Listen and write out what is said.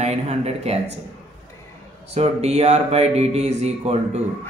900 cancel. So dr by dt is equal to